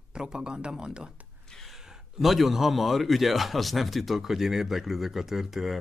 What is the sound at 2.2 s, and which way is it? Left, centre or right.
A man's voice, centre.